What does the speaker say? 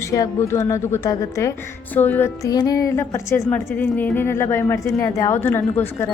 ಖುಷಿ ಆಗ್ಬೋದು ಅನ್ನೋದು ಗೊತ್ತಾಗುತ್ತೆ. ಸೊ ಇವತ್ತು ಏನೇನೆಲ್ಲ ಪರ್ಚೇಸ್ ಮಾಡ್ತಿದ್ದೀನಿ, ಏನೇನೆಲ್ಲ ಬೈ ಮಾಡ್ತಿದ್ದೀನಿ, ಅದು ಯಾವುದು ನನಗೋಸ್ಕರ.